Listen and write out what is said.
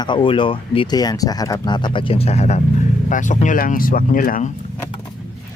Nakaulo, dito yan sa harap, nakatapat yan sa harap. Pasok nyo lang, swak nyo lang.